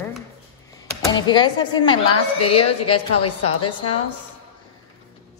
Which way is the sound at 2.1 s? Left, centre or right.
Left.